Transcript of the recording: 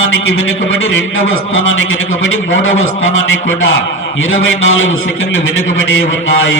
వెనుకబడి, రెండవ స్థానానికి వెనుకబడి, మూడవ స్థానానికి కూడా 24 సెకండ్లు వెనుకబడి ఉన్నాయి.